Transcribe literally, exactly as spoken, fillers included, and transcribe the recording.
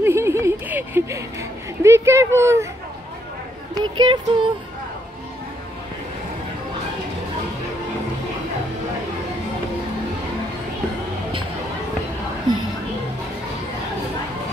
Be careful. Be careful.